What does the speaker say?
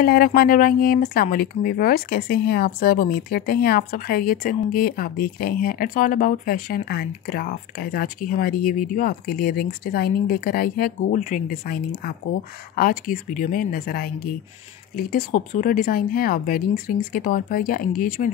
बिस्मिल्लाहिर्रहमानिर्रहीम। अस्सलाम वालेकुम व्यूअर्स, कैसे हैं आप सब? उम्मीद करते हैं आप सब खैरियत से होंगे। आप देख रहे हैं it's all about fashion and craft। Guys, आज की हमारी ये वीडियो आपके लिए रिंग्स डिज़ाइनिंग लेकर आई है। Gold ring designing आपको आज की इस वीडियो में नज़र आएंगी। लेटेस्ट खूबसूरत डिज़ाइन है। आप वेडिंग्स रिंग्स के तौर पर या एंगेजमेंट।